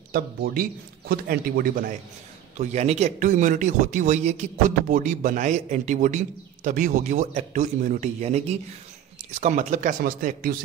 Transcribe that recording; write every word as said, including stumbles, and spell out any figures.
तब बॉडी खुद एंटीबॉडी बनाए। तो यानी कि एक्टिव इम्यूनिटी होती वही है कि खुद बॉडी बनाए एंटीबॉडी, तभी होगी वो एक्टिव इम्यूनिटी। यानी कि इसका मतलब क्या समझते हैं एक्टिव से?